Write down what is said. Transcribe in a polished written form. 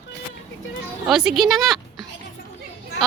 O, sige na nga.